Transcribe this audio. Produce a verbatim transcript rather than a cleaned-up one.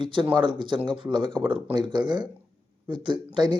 Kitchen model கிச்சனுங்க. ஃபுல்லாகவே cupboard work பண்ணியிருக்காங்க. With dining.